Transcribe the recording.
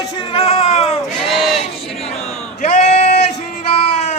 Shri Ram. Jai Shri Ram. Jai Shri Ram.